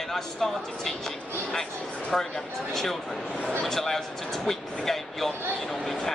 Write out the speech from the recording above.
And I started teaching action programming to the children, which allows you to tweak the game beyond what you normally can.